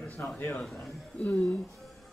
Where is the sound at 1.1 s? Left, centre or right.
Centre.